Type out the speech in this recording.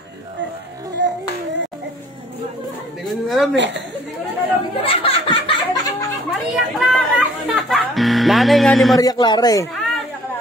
Hindi ko alam eh. Maria Clara! Nanay nga ni Maria Clara eh.